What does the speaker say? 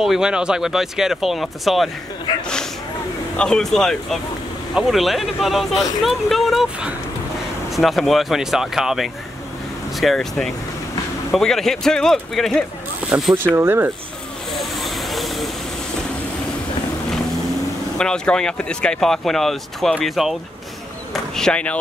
We went, I was like, we're both scared of falling off the side. I was like, I would have landed, but I was like, no, I'm going off. It's nothing worse when you start carving. Scariest thing. But we got a hip too, look, we got a hip. I'm pushing the limits. When I was growing up at this skate park when I was 12 years old, Shane